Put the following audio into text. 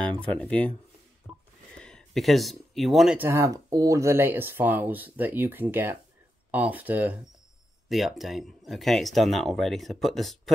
In front of you, because you want it to have all the latest files that you can get after the update. Okay, it's done that already. So put